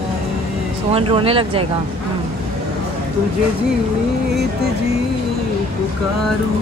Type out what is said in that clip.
सोहन रोने लग जाएगा। तुझे जीत जी पुकारूं।